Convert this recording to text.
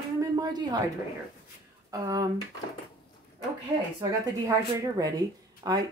In my dehydrator. Okay, so I got the dehydrator ready. I